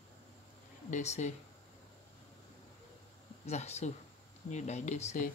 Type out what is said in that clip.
DC. Giả sử như đáy DC.